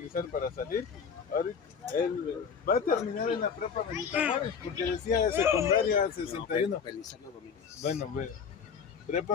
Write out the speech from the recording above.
Para salir. Ahorita, él va a terminar en la prepa Benito Juárez, porque decía secundaria 61. No, Belisario Domínguez. Bueno, prepa.